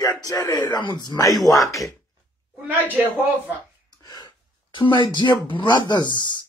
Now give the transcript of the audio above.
Nyengeterera mudzimai wake. Kuna Jehovha. To my dear brothers.